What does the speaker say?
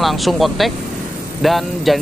Langsung kontak dan.